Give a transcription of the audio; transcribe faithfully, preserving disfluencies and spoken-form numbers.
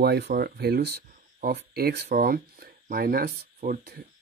Y for values of x from minus four.